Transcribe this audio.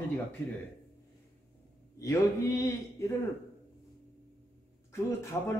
페이지가 필요해요. 여기를 그 답을.